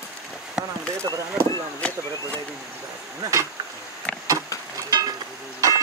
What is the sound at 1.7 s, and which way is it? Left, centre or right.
Speech, centre.